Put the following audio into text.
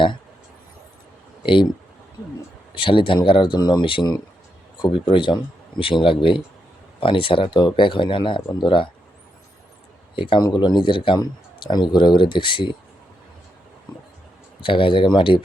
এই শালি ধান গাড়ার জন্য মেশিন খুবই প্রয়োজন, মেশিন লাগবেই। পানি ছাড়া তো প্যাক হয় না না বন্ধুরা। এই কামগুলো নিজের কাম, আমি ঘুরে ঘুরে দেখছি, জায়গায় জায়গায় মাটি।